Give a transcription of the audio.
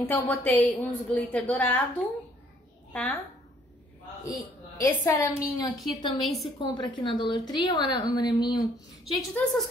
Então eu botei uns glitter dourado, tá? E esse araminho aqui também se compra aqui na Dollar Tree, é um araminho. Gente, todas essas